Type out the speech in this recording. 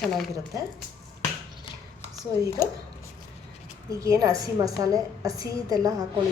ಚೆನ್ನಾಗಿರುತ್ತೆ. ಸೊ ಈಗೇನು ಹಸಿ ಮಸಾಲೆ ಹಸಿದೆಲ್ಲ ಹಾಕ್ಕೊಂಡಿದ್ದೀವಿ.